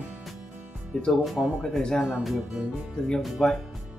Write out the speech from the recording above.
Thì tôi cũng có một cái thời gian làm việc với thương hiệu như vậy.